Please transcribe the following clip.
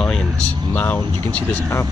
Giant mound. You can see this.